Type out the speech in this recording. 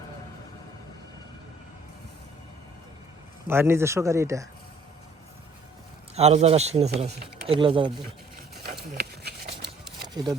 ভাইয়ের নিজস্ব গাড়ি এটা। আরও জায়গার সিগনেচার আছে, এগুলো জায়গার। এটা।